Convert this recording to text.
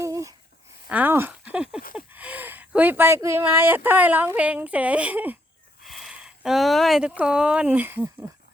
เอา คุยไปคุยมาอย่าต้อยร้องเพลงเฉย เอ้ยทุกคน